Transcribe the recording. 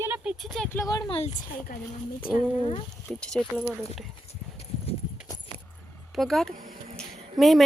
ఇలా పిచ్చి చెట్లు కూడా మొలిచాయి కదా మమ్మీ. పిచ్చి చెట్లు కూడా ఉంటాయి. పొగాకు. మేము.